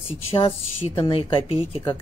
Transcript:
Сейчас считанные копейки, как